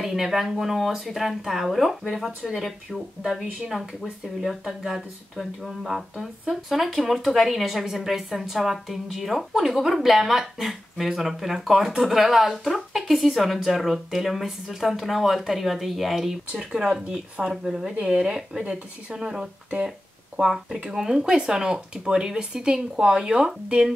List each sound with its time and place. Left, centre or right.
0.0 s a woman's voice: centre